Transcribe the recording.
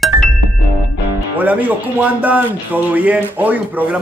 Hola amigos, ¿cómo andan? ¿Todo bien? Hoy un programa